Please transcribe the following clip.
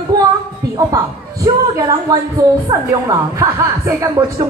官伫恶报，小个人愿做善良人。哈哈，世间无这种。